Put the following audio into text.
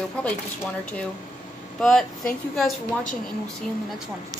Probably just one or two. But thank you guys for watching, and we'll see you in the next one.